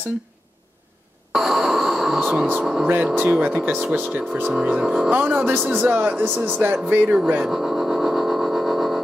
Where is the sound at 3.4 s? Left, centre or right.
Right.